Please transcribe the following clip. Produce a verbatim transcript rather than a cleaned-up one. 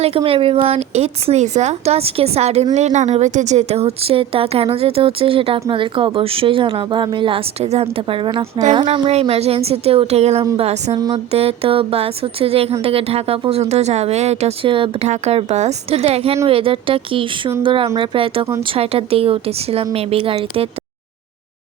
আলাইকুম everyone, it's Liza. তো আজকে সাডেনলি নানুর বাড়িতে যেতে হচ্ছে, তা কেন যেতে হচ্ছে সেটা আপনাদেরকে অবশ্যই জানাবো, আমি লাস্টে জানতে পারবেন আপনারা। এখন আমরা ইমার্জেন্সিতে উঠে গেলাম বাসের মধ্যে। তো বাস হচ্ছে যে এখান থেকে ঢাকা পর্যন্ত যাবে, এটা হচ্ছে ঢাকার বাস। তো দেখেন ওয়েদারটা কি সুন্দর। আমরা প্রায় তখন ছয়টার দিকে উঠেছিলাম মেবি গাড়িতে।